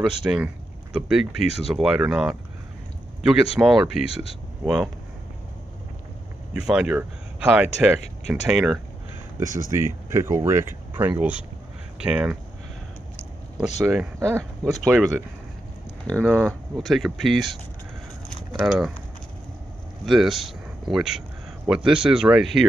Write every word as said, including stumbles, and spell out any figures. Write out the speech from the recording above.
Harvesting the big pieces of light or not, you'll get smaller pieces. Well, you find your high-tech container. This is the Pickle Rick Pringles can. Let's say, eh, let's play with it. And uh, we'll take a piece out of this, which what this is right here.